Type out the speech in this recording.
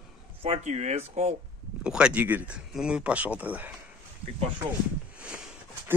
Fuck you, asshole. Уходи, говорит. Ну, мы и пошел тогда. Ты пошел. Ты.